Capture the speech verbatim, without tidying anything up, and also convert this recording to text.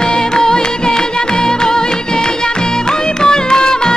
Me voy, que ya me voy, que ya me voy por la.